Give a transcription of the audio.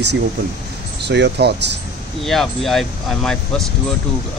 Open. So your thoughts? Yeah, my first tour to